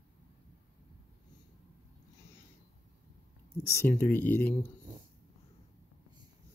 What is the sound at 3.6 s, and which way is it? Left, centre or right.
Speech, centre.